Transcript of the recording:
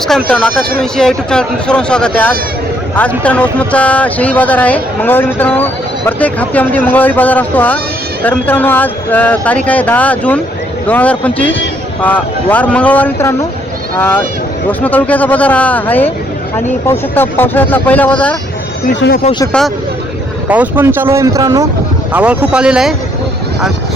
नमस्कार मित्रांनो, आकाश सूर्यवंशी या यूट्यूब चॅनल तुमचं सर्वांचं स्वागत आहे. आज मित्रांनो, वसमतचा शेळी बाजार आहे मंगळवारी. मित्रांनो, प्रत्येक हप्त्यामध्ये मंगळवारी बाजार असतो हा. तर मित्रांनो, आज तारीख आहे 10 जून 2025, वार मंगळवार. मित्रांनो, वसमत तालुक्याचा बाजार हा आहे आणि पाहू शकता, पावसाळ्यातला पहिला बाजार तुम्ही समोर पाहू शकता. पाऊस पण चालू आहे मित्रांनो, आभाळ खूप आलेला आहे आणि.